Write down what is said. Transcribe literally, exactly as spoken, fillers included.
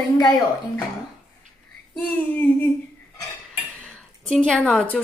应该有樱桃了。咦，今天呢，就。